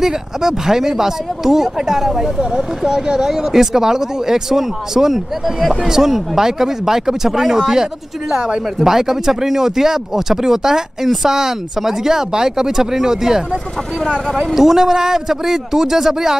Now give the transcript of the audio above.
अबे भाई मेरी बात, तू इस कबाड़ को तू एक सुन सुन सुन, बाइक कभी छपरी नहीं होती है, बाइक कभी छपरी नहीं होती है, छपरी होता है इंसान, समझ गया? बाइक कभी छपरी नहीं होती है। तूने बनाया छपरी, तू जो छपरी।